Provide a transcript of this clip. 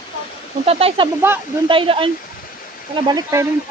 Punta tayo sa baba. Doon tayo daan. Tara, balik tayo dun.